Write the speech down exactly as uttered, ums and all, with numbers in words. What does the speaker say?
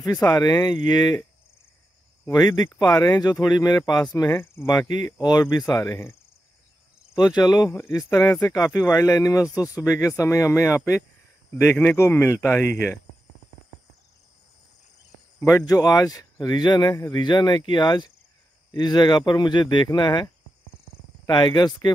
काफ़ी सारे हैं, ये वही दिख पा रहे हैं जो थोड़ी मेरे पास में है, बाकी और भी सारे हैं। तो चलो इस तरह से काफ़ी वाइल्ड एनिमल्स तो सुबह के समय हमें यहाँ पे देखने को मिलता ही है। बट जो आज रीज़न है, रीज़न है कि आज इस जगह पर मुझे देखना है टाइगर्स के।